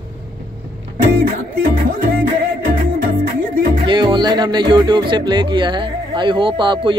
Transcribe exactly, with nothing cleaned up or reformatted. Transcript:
ये ऑनलाइन हमने यूट्यूब से प्ले किया है। I hope आपको।